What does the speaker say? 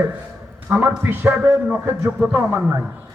আমার পীর সাহেবের নখের যোগ্যতাও আমার নাই।